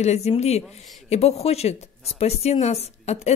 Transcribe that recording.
Земли, и Бог хочет спасти нас от